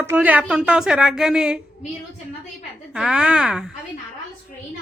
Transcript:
చేస్తుంటావు సిరాగ్గాని. మీరు చిన్నది పెద్దది అవి నరాలు స్ట్రెయిన్.